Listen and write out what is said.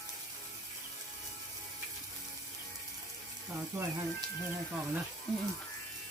เอาช่วยให้ต่อกันนะ อืม